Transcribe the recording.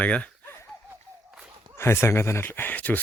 కదా, అది సంగతి అన్నట్లు. చూసి.